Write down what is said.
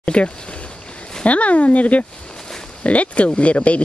Girl. Come on, little girl. Let's go, little baby.